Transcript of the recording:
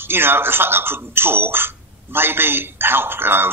You know, the fact that I couldn't talk maybe helped.